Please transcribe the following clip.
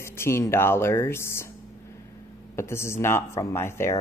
$15, but this is not from MyTherapy.